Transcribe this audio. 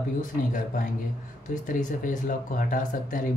Use नहीं कर पाएंगे। तो इस तरीके से फेस लॉक को हटा सकते हैं।